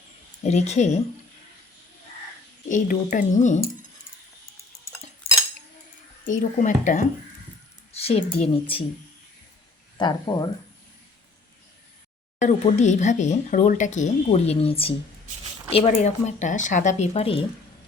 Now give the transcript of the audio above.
রেখে এই ডোটা নিয়ে এইরকম একটা শেপ দিয়ে নিচ্ছি। তারপর তার উপর দিয়ে এইভাবে রোলটাকে গড়িয়ে নিয়েছি। এবার এরকম একটা সাদা পেপারে।